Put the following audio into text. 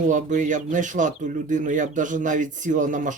Би, я б знайшла ту людину, я б даже навіть сіла на машину.